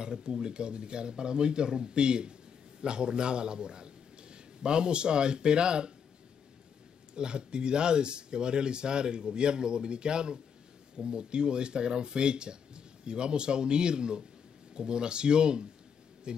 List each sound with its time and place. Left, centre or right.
0.0 s a man's voice: right
7.2 s a man's voice: right